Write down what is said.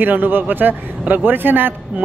रहनु भएको छ र गोरक्षनाथ।